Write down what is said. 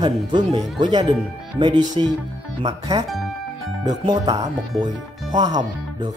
Hình vương miện của gia đình Medici, mặt khác, được mô tả một bụi hoa hồng được.